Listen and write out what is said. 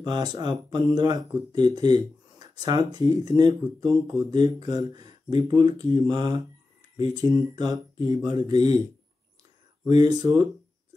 पास अब 15 कुत्ते थे। साथ ही इतने कुत्तों को देखकर विपुल की माँ भी चिंता की बढ़ गई। वे।